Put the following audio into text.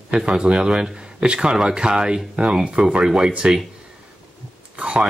Headphones on the other end. It's kind of okay. They don't feel very weighty. High.